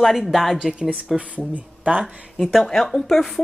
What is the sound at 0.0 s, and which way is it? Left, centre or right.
Speech, centre.